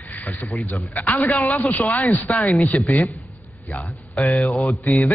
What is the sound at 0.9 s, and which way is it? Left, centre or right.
A man's voice, left.